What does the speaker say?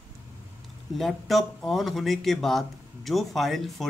Laptop on होने के बाद जो फाइल।